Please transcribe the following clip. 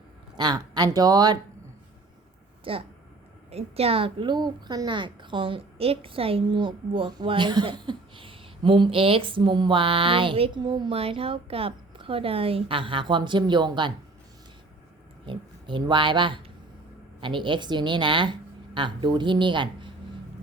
อ่ะอ่านโจทย์ จากรูปขนาดของ x ใส่หมวกบวก y ใส่ มุม x มุม y มุม x มุม y เท่ากับข้อใด อ่ะหาความเชื่อมโยงก่อน เห็น y ป่ะ อันนี้ x อยู่นี่นะ อ่ะดูที่นี่กัน